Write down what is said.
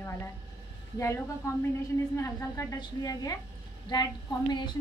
वाला है। येलो का कॉम्बिनेशन इसमें हल्का हल्का टच लिया गया है, रेड कॉम्बिनेशन।